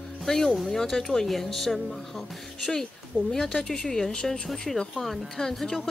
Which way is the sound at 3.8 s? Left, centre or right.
Centre.